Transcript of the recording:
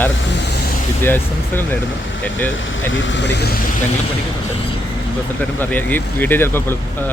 എല്ലാവർക്കും വിദ്യാശംസകൾ നേരുന്നു. എന്റെ അനിയത്തി പഠിക്കുന്നുണ്ട്, പെങ്ങളും പഠിക്കുന്നുണ്ട്. റിസൾട്ട് വരുമ്പോൾ അറിയാം. ഈ വീഡിയോ ചിലപ്പോൾ.